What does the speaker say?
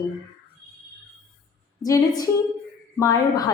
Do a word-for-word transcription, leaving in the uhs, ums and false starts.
জেনেছি মায়ের।